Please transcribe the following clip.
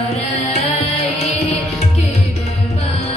کرئی کرپا۔